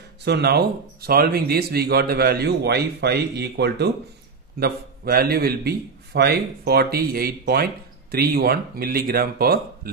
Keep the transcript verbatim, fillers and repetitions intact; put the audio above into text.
So now solving this, we got the value Y five equal to, the value will be five forty-eight point three one milligram per.